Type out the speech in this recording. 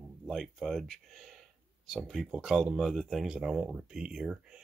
Light fudge. Some people call them other things that I won't repeat here.